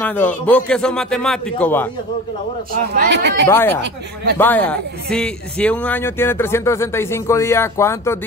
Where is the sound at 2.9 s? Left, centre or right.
Right.